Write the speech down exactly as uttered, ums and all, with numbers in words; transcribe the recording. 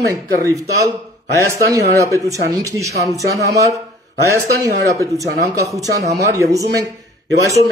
Ենք կռիվ տալ Հայաստանի Հանրապետության ինքնիշխանության համար, Հայաստանի Հանրապետության անկախության համար եւ ուզում ենք եւ այսօր։